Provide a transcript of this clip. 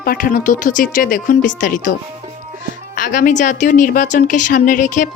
পাঠানো তথ্যচিত্রে দেখুন বিস্তারিত। আগামী জাতীয় নির্বাচনকে সামনে রেখে।